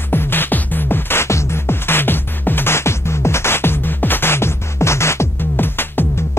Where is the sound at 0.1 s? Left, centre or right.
Left.